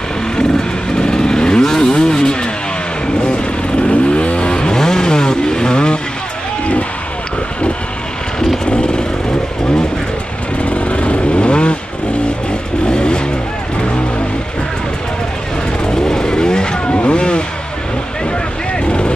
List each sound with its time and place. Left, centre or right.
0.9 s vehicle: centre
8.6 s vehicle: left
10.6 s vehicle: left
12.8 s vehicle: left
15.8 s vehicle: centre
18.9 s vehicle: left